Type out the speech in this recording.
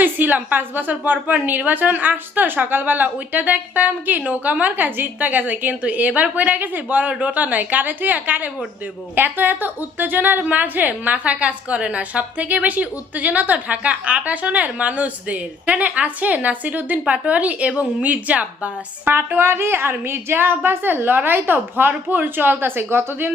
ছিলাম 5 বছর পর পর নির্বাচন আসতো, সকালবেলা ওইটা দেখতাম কি নৌকা মার্কা জিততা গেছে, কিন্তু এবার পইরা গেছে বড় ডোটা নাই, কারে থুইয়া কারে ভোট দেব। এত এত উত্তেজনার মাঝে মাথা কাজ করে না। সব থেকে বেশি উত্তেজনা তো ঢাকা 8 আসনের মানুষদের। এখানে আছে নাসিরউদ্দিন পাটোয়ারি এবং মির্জা আব্বাস। পাটোয়ারি আর মির্জা আব্বাসের লড়াই তো ভরপুর চলতেছে। গতদিন।